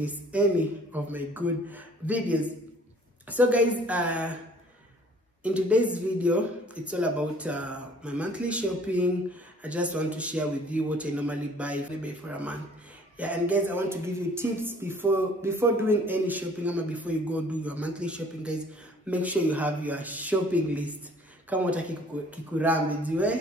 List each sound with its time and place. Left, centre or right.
0.0 s speech: centre
5.4 s speech: centre